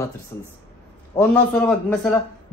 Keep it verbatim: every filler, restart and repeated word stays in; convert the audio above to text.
Anlatırsınız. Ondan sonra bak mesela.